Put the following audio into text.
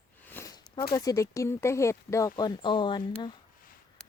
เฮาก็สิได้กินแต่เห็ดดอกอ่อนๆเนาะ